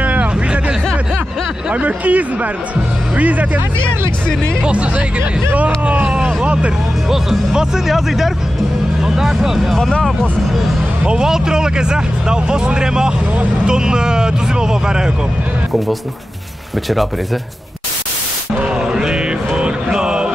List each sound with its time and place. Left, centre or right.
0.0 s hubbub: right
1.7 s speech: right
4.6 s speech: right
6.0 s speech: right
9.2 s speech: centre
11.1 s speech: centre
18.6 s music: right